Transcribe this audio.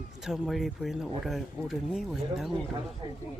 저 멀리 보이는 오름이 원당 오름.